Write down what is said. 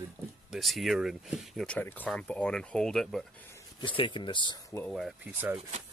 this here and, you know, try to clamp it on and hold it, but just taking this little piece out.